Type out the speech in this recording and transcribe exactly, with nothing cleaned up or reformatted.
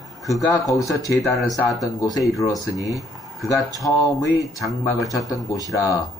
그가 거기서 제단을 쌓았던 곳에 이르렀으니 그가 처음의 장막을 쳤던 곳이라.